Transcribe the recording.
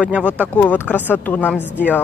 Сегодня вот такую вот красоту нам сделал.